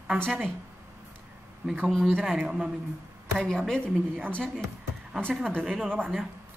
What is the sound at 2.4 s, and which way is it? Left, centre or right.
Speech, centre.